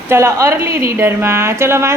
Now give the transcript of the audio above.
ચલો, અર્લી રીડરમાં ચલો.